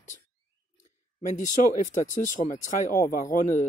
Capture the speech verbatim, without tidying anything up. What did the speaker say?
Men de så efter et tidsrum af tre år var rundet.